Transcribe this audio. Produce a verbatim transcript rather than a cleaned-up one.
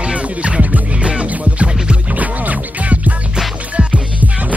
I want you to come in and tell these motherfuckers where you from.